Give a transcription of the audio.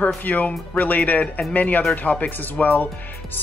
Perfume related and many other topics as well.